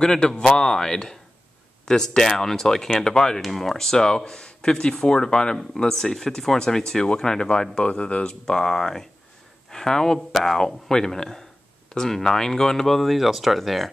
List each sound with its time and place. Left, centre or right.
0.0 s speech: centre